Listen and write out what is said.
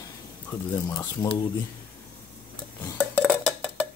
Put it in my smoothie.